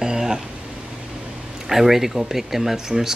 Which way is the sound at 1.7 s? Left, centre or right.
Centre.